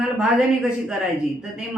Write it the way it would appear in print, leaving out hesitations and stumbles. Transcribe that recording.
भाजणी कशी करायची, तर ते.